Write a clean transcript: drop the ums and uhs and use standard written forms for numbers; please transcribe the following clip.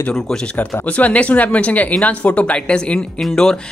जरूर कोशिश करता। उसके बाद नेक्स्ट उन्होंने मेंशन किया enhance photo brightness in indoor।